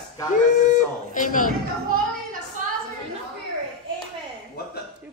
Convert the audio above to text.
God rest his soul. Amen. The Holy, the Father, and the Spirit. Amen. What the?